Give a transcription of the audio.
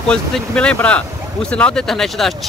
Coisa que tem que me lembrar, o sinal da internet da